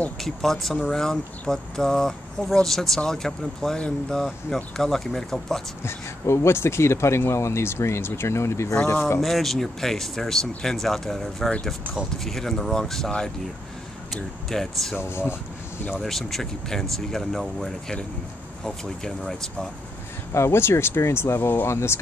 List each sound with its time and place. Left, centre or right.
0.2 s speech: centre
3.7 s speech: left
4.7 s speech: centre
5.9 s speech: left
9.2 s speech: centre
14.1 s speech: centre
15.0 s speech: left
16.0 s speech: centre
20.3 s speech: left